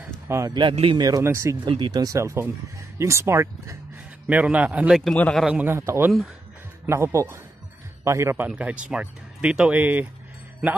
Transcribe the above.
Gladly meron ng signal dito ng cellphone. Yung Smart, meron na. Unlike ng mga nakaraang mga taon, nako po, pahirapan kahit Smart. Dito eh,